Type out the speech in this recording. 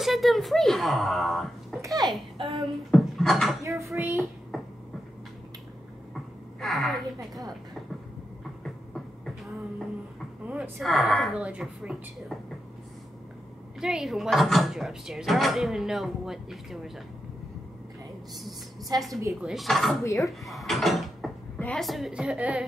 Set them free. Okay, you're free. How do I get back up? I want to set the other villager free too. If there even was a villager upstairs, I don't even know what if there was a. Okay, this has to be a glitch. This is weird. There has to.